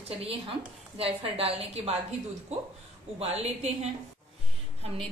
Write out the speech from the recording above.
चलिए हम जायफल डालने के बाद भी दूध को उबाल लेते हैं। हमने